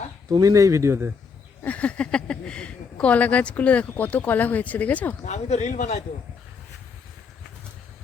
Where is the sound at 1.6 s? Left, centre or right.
Centre.